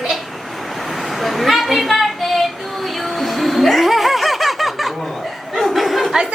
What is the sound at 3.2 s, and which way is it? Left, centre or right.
Snicker, centre.